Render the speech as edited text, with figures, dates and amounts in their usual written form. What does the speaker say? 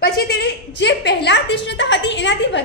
પછી તેણે જે પહેલાં તીક્ષ્ણતા હતી એનાથી.